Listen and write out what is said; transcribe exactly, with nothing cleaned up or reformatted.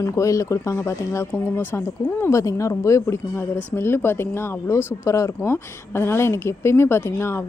கோயிலில் கொடுப்பாங்க பார்த்தீங்களா குங்குமம். ஸோ அந்த குங்குமம் பார்த்திங்கன்னா ரொம்பவே பிடிக்குங்க. அதோட ஸ்மெல்லு பார்த்திங்கன்னா அவ்வளோ சூப்பராக இருக்கும். அதனால் எனக்கு எப்பயுமே பார்த்திங்கன்னா.